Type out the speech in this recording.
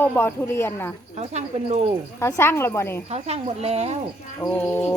บ่ทุเรียนนะ เขาช่างเป็นโล เขาสั่งแล้วบ่นี่ เขาช่างหมดแล้ว โอ้